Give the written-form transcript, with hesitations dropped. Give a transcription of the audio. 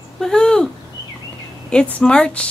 Woohoo! It's March.